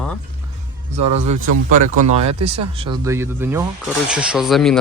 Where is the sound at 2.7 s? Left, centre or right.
Centre.